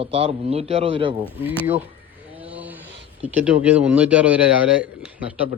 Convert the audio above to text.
6 360 രൂപ പോകും. അയ്യോ, ടിക്കറ്റ് ബുക്ക് ചെയ്ത് 360 രൂപ രാവിലെ നഷ്ടപ്പെട്ടു.